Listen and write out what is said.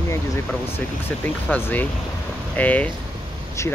Ia dizer para você que o que você tem que fazer é tirar.